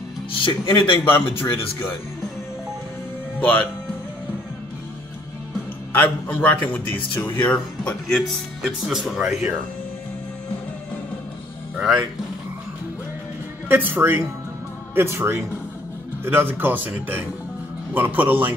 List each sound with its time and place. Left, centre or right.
0.4 s speech: left
1.4 s speech: left
3.3 s speech: centre
5.9 s speech: left
8.8 s speech: centre
11.7 s music: centre
13.9 s speech: right